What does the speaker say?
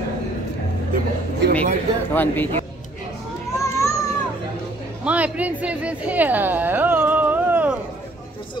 Make one video. My princess is here. Oh.